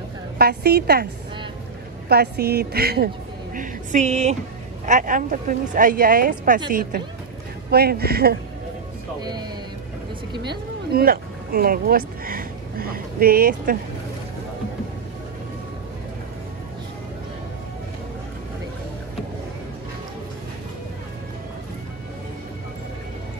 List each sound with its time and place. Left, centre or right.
0.4 s a woman's voice: right
2.0 s a woman's voice: right
7.7 s a woman's voice: right
9.2 s speech: centre
11.0 s speech: right